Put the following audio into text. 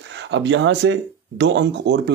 अब यहां से 2 अंक और।